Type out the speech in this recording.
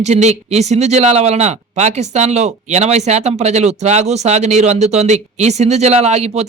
ఈ సింధు జలాల వలన పాకిస్తాన్లో 80% ప్రజలు త్రాగు, సాగునీరు అందుతోంది. ఈ సింధు జలాలు ఆగిపోతే.